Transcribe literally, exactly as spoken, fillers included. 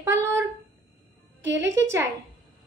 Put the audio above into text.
नेपाल और केले की चाय।